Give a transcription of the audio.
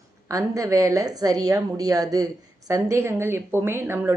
அந்த வேலை சரியாக முடியாது. சந்தேகங்கள் எப்போவுமே நம்மளோட.